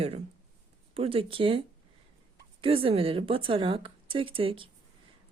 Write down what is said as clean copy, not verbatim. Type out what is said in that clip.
Buradaki gözlemeleri batarak tek tek.